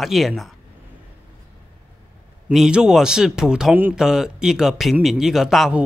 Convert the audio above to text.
宴啊，你如果是普通的一个平民，一个大富。